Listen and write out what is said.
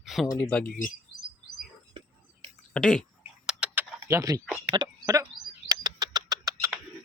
ઓલી ભાગી ગઈ. હટી જાફરી, હટો હટો.